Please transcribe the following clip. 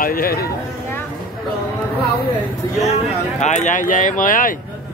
Rồi về về mời ơi.